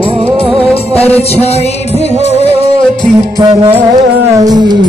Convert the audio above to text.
परछाई भी होती पराई।